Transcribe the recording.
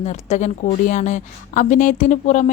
നർത്തകൻ കൂടിയാണ്. അഭിനയത്തിന് പുറമെ.